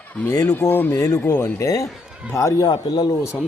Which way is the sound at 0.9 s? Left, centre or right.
Left.